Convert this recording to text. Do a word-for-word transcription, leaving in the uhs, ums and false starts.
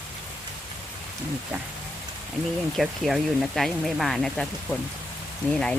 นี่จ้ะ อันนี้ยังเขียวๆอยู่นะจ๊ะยังไม่บานนะจ๊ะทุกคน มีหลาย